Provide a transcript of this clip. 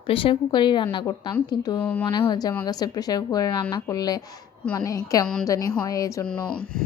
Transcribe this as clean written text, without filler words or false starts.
Pressure কুকারেই রান্না করতাম, কিন্তু মনে হয় যে আমার কাছে প্রেশার কুকারে রান্না করলে মানে কেমন জানি হয়, এই জন্য।